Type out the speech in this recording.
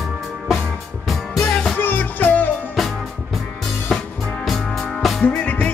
Black should show. You really think?